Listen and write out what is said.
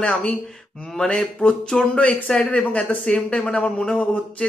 আমি মানে প্রচন্ড এক্সাইটেড এবং at the same time মানে আমার মনে হচ্ছে।